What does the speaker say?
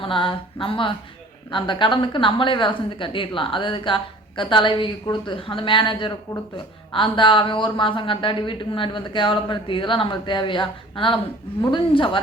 நம்ம அந்த கடனுக்கு நம்மளே வேலை செஞ்சு கட்டிடலாம். அது எதுக்கு தலைவிக்கு கொடுத்து, அந்த மேனேஜருக்கு கொடுத்து, அந்த அவன் ஒரு மாதம் கட்டாட்டி வீட்டுக்கு முன்னாடி வந்து கேவலப்படுத்தி, இதெல்லாம் நம்மளுக்கு தேவையா? அதனால் முடிஞ்ச.